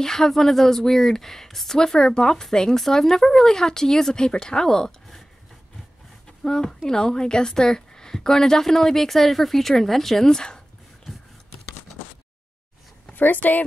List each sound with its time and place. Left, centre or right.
0.0 s speech: centre
6.4 s speech: centre
13.1 s speech: left